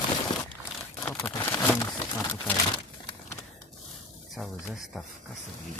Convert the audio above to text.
Oto, proszę Państwa, tutaj cały zestaw kaset.